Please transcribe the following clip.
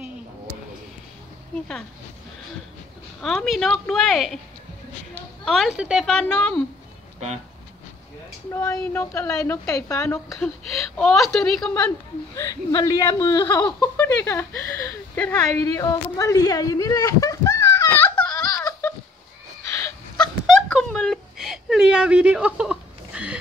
นี่ค่ะ อ๋อ มีนกด้วย อ๋อ สเตฟานนม ไป น้อยนกอะไรนกไก่ฟ้านก โอ้ตัวนี้ก็มันมาเลียมือเขา นี่ค่ะ จะถ่ายวิดีโอก็มาเลียอยู่นี่แหละ ก็มาเลียวิดีโอ